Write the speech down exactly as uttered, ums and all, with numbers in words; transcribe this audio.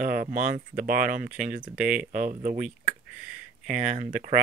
uh, month. The bottom changes the day of the week. And the crowd.